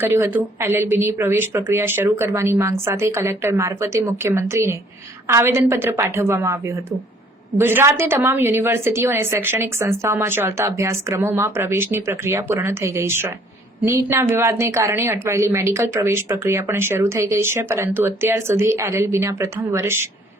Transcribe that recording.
કર્યું હતું. એલએલબીની પ્રવેશ પ્રક્રિયા શરૂ કરવાની માંગ સાથે કલેક્ટર મારફતે મુખ્યમંત્રીને આવેદનપત્ર પાઠવવામાં આવ્યું હતું. ગુજરાતની તમામ યુનિવર્સિટીઓ અને શૈક્ષણિક સંસ્થાઓમાં ચાલતા અભ્યાસક્રમોમાં પ્રવેશની પ્રક્રિયા પૂર્ણ થઈ ગઈ છે. નીટના વિવાદને કારણે અટવાયેલી મેડિકલ પ્રવેશ પ્રક્રિયા પણ શરૂ થઈ ગઈ છે, પરંતુ અત્યાર સુધી એલએલબીના પ્રથમ વર્ષ.